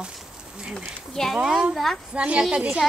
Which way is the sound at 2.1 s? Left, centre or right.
Right.